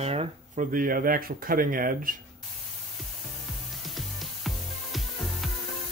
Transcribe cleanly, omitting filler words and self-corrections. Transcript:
There for the actual cutting edge.